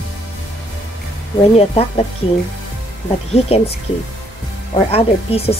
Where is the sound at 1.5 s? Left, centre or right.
Centre.